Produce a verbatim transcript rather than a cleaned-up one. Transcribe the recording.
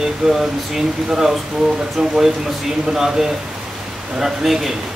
एक मशीन की तरह उसको बच्चों को एक मशीन बना दे रटने के लिए।